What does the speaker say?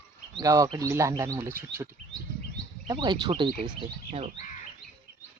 गावाकडली लहान लहान मुलं, छोटी छोटी. हे बघा, हे छोटं इथं दिसतंय, हे बघा.